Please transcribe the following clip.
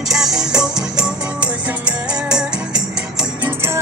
ฉันรู้ตัวเสมอ คนอย่างเธอ